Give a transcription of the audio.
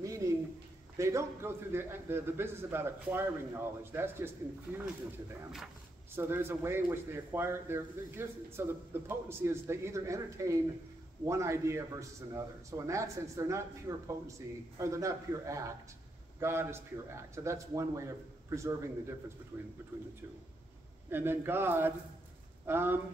Meaning they don't go through the business about acquiring knowledge. That's just infused into them. So there's a way in which they acquire their gifts. So the potency is they either entertain one idea versus another. So in that sense, they're not pure potency, or they're not pure act. God is pure act. So that's one way of preserving the difference between the two. And then God,